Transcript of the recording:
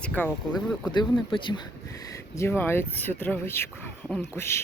Цікаво, куди вони потім дівають цю травичку. Он кущі.